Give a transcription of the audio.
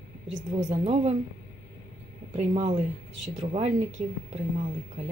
Різдво за новим, приймали щедрувальників, приймали.